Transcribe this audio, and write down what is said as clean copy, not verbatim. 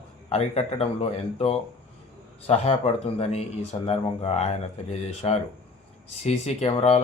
అరికట్టడంలో ఎంతో సహాయపడుతుందని ఈ సందర్భంగా ఆయన తెలియజేశారు. సీసీ కెమెరాల.